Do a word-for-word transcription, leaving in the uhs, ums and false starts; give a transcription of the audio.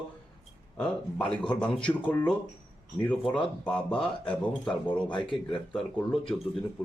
বাড়িঘর ভাঙচুর করলো, নিরপরাধ বাবা এবং তার বড় ভাইকে গ্রেপ্তার করলো। চোদ্দ দিনের।